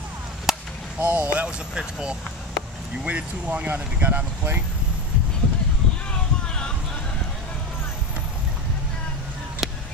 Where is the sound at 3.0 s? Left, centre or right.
Right.